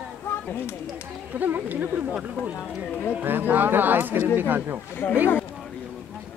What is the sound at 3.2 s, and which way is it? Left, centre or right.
Speech, right.